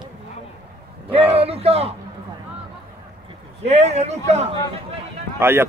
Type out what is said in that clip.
Tieni Luca! Tieni Luca! Aia.